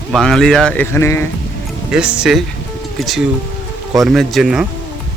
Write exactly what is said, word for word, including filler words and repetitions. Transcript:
বাঙালিরা এখানে এসছে কিছু কর্মের জন্য।